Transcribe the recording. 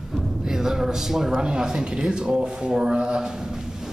Either a slow running, I think it is, or for